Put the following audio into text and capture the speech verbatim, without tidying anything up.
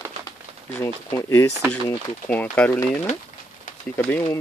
Junto com esse, junto com a Carolina, fica bem úmido.